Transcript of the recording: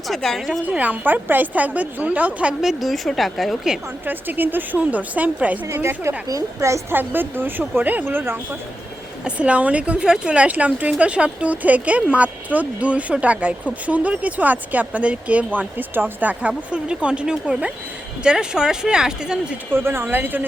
হচ্ছে গার্মেন্টস হচ্ছে romper, price থাকবে দুটাও থাকবে 200 টাকায়। ওকে, কন্ট্রাস্টে কিন্তু সুন্দর, সেম প্রাইস। এটা একটা পিঙ্ক, প্রাইস থাকবে 200 করে। এগুলো রং। আসসালামু আলাইকুম স্যার, চলে আসলাম টুইঙ্কল শপ 2 থেকে মাত্র 200 টাকায়। খুব সুন্দর কিছু আজকে আপনাদেরকে one piece tops দেখাবো। Full video continue করবেন। যারা সরাসরি আসতে চান ভিজিট করবেন, অনলাইনের জন্য।